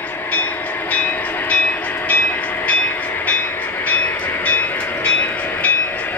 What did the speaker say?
(no speech)